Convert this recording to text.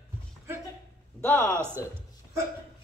다섯.